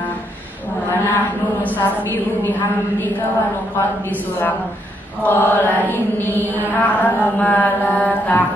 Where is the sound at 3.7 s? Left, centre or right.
Left.